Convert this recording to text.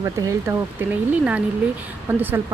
ಇವತ್ತು ಹೇಳ್ತಾ ಹೋಗ್ತೀನಿ. ಇಲ್ಲಿ ನಾನಿಲ್ಲಿ ಒಂದು ಸ್ವಲ್ಪ.